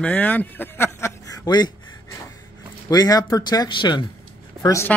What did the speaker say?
Man. We have protection. First time.